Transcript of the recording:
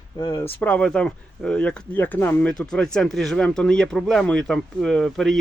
Справа там, як нам, ми тут в райцентрі живемо, то не є проблемою там переїхати.